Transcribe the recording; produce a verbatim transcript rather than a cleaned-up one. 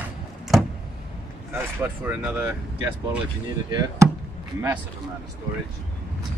Another spot for another gas bottle if you need it here. Massive amount of storage.